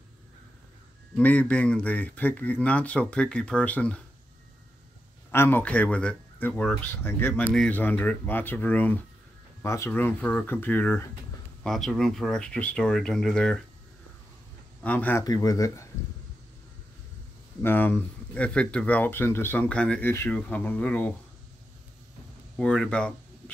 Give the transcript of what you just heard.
Me being the picky, not so picky person, I'm okay with it. It works. I can get my knees under it. Lots of room. Lots of room for a computer. Lots of room for extra storage under there. I'm happy with it. If it develops into some kind of issue, I'm a little worried about.